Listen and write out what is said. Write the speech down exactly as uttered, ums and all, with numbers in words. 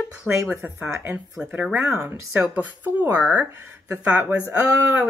Play with the thought and flip it around. So before, the thought was, oh, I